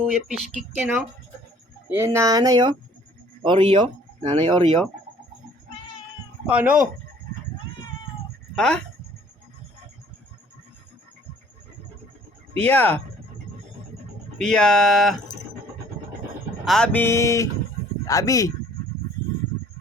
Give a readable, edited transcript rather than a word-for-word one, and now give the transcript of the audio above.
Kuya Fish Cake yan, oh. Yan nanay, oh. Oreo. Nanay Oreo. Ano? Ha? Pia. Pia. Abi. Abi.